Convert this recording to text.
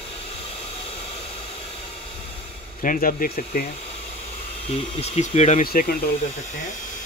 Friends, आप देख सकते हैं कि इसकी स्पीड हम इससे कंट्रोल कर सकते हैं।